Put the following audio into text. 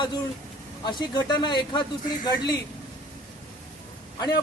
अजून अशी घटना एखाद दुसरी घडली आणि.